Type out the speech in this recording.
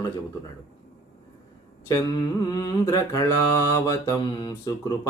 చెబుతున్నాడు. చంద్రకళావతం సుకృప.